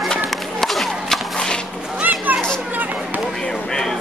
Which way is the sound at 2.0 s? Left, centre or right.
Right.